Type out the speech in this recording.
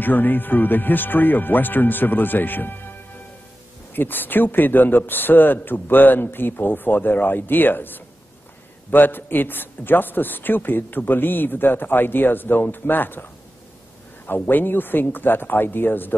Journey through the history of Western civilization. It's stupid and absurd to burn people for their ideas, but it's just as stupid to believe that ideas don't matter. When you think that ideas